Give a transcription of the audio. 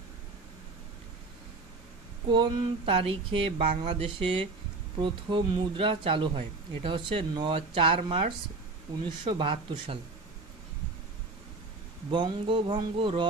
কোন তারিখে বাংলাদেশে প্রথম মুদ্রা চালু হয়? এটা হচ্ছে 4 মার্চ 1972 সাল। বঙ্গভঙ্গ র।